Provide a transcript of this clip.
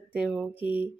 हो कि।